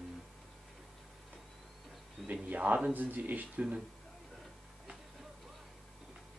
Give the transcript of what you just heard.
Wenn ja, dann sind sie echt dünne.